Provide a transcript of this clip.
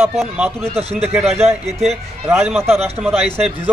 आपण मातृतीर्थ सिंदखेड राजा येथे राजमाता राष्ट्रमाता आईसाहेब जिजाऊ.